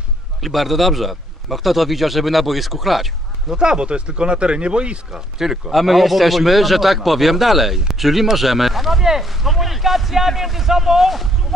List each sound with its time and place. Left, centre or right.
0.4 s a man's voice: centre
3.4 s speech: right
5.7 s a man's voice: centre